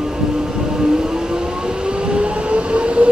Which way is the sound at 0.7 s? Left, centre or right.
Centre.